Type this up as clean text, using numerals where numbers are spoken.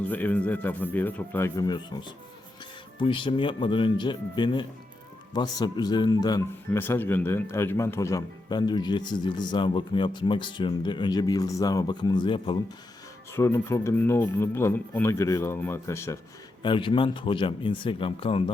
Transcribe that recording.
Ve evinizin etrafında bir yere toprağa gömüyorsunuz. Bu işlemi yapmadan önce beni WhatsApp üzerinden mesaj gönderin. Ercüment Hocam, ben de ücretsiz yıldızname bakımı yaptırmak istiyorum diye. Önce bir yıldızname bakımınızı yapalım. Sorunun, problemin ne olduğunu bulalım. Ona göre yol alalım arkadaşlar. Ercüment Hocam Instagram kanalından.